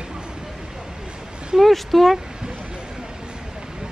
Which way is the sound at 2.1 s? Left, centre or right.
Centre.